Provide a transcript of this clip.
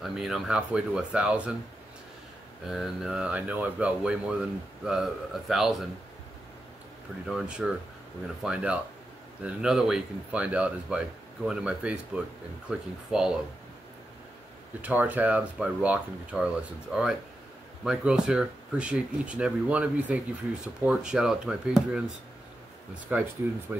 I mean, I'm halfway to 1,000, and I know I've got way more than 1,000. Pretty darn sure we're going to find out. And another way you can find out is by going to my Facebook and clicking follow. Guitar Tabs by Rockin' Guitar Lessons. All right, Mike Gross here. Appreciate each and every one of you. Thank you for your support. Shout out to my Patreons, my Skype students, my